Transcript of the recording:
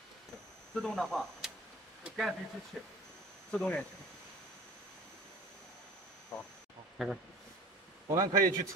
自动的话，就干水机器自动运行。好，开始。我们可以去。